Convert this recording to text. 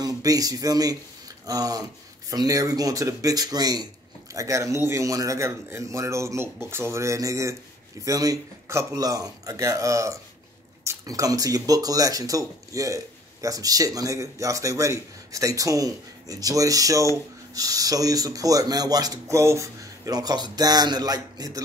I'm a beast, you feel me? From there, we going to the big screen. I got a movie in one of those notebooks over there, nigga. You feel me? Couple of them. I got, I'm coming to your book collection, too. Yeah. Got some shit, my nigga. Y'all stay ready. Stay tuned. Enjoy the show. Show your support, man. Watch the growth. It don't cost a dime to like, hit the